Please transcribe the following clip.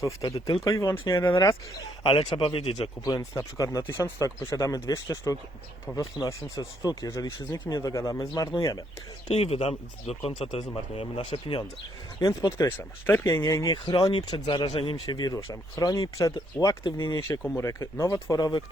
Wtedy tylko i wyłącznie jeden raz, ale trzeba wiedzieć, że kupując na przykład na 1000 sztuk, posiadamy 200 sztuk, po prostu na 800 sztuk. Jeżeli się z nikim nie dogadamy, zmarnujemy. Czyli wydamy, do końca też zmarnujemy nasze pieniądze. Więc podkreślam, szczepienie nie chroni przed zarażeniem się wirusem, chroni przed uaktywnieniem się komórek nowotworowych.